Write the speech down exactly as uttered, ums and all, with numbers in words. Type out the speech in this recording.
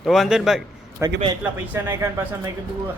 તો વાંધો નહીં બાકી બાકી ભાઈ એટલા પૈસા નાખ્યા ને પાછા મેં કીધું.